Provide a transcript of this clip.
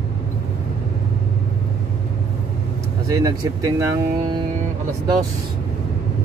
Kasi nag-shifting ng alas 2.